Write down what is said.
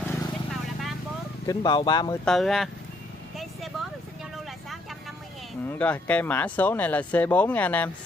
Kính bầu là 34. Kính bầu 34 ha. Cây C4 xin giao lưu là 650.000. Ừ, rồi cây mã số này là C4 nha anh em.